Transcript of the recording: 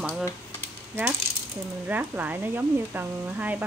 Mọi người. Ráp thì mình ráp lại nó giống như tầng 2 3.